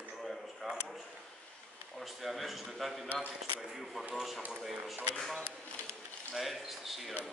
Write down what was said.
Μικρό αεροσκάφος, ώστε αμέσως μετά την άφιξη του Αγίου Φωτός από τα Ιεροσόλυμα να έρθει στη Σύρα.